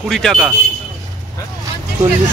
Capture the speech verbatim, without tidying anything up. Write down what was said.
কুড়ি টাকা। চল্লিশ।